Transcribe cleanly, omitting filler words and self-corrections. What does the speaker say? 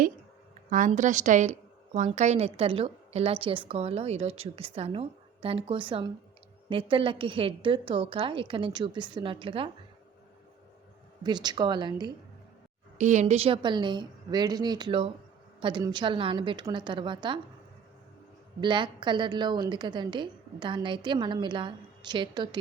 Andhra style వంకాయ నెత్తళ్ళు ఎలా చేసుకోవాలో ఈరోజు చూపిస్తాను. దానికోసం నెత్తళ్ళకి హెడ్, తోక ఇక్కడ నేను చూపిస్తున్నట్లుగా విరుచుకోవాలండి. ఈ ఎండు చేపల్ని వేడి నీటిలో 10 నిమిషాలు నానబెట్టుకున్న తర్వాత బ్లాక్ కలర్లో ఉంది కదండి, దాన్ని అయితే మనం ఇలా చేత్తో.